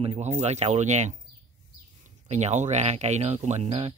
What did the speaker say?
Mình cũng không gửi chậu đâu nha, phải nhổ ra cây nó của mình nó.